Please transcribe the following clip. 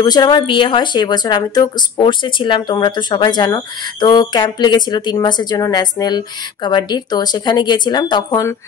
বছর আমার বিয়ে হয় সেই বছর আমি তো স্পোর্টসে ছিলাম, তোমরা তো সবাই জানো। তো ক্যাম্প লেগেছিল 3 মাসের জন্য ন্যাশনাল কাবাডির, তো সেখানে গিয়েছিলাম। তখন